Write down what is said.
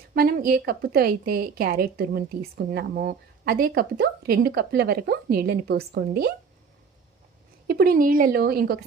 మనం ఏ కప్పుతో అయితే క్యారెట్ తురుముని తీసుకున్నామో అదే కప్పుతో 2 కప్పుల వరకు నీళ్ళని పోసుకోండి. ఇప్పుడు నీళ్ళలో ఇంకొక